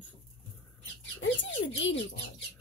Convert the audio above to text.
And see the gating pod.